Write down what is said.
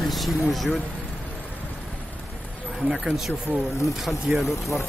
كلشي موجود. حنا كنشوفوا المدخل ديالو تبارك.